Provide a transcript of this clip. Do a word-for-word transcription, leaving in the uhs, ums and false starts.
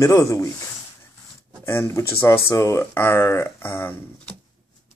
Middle of the week, and which is also our um,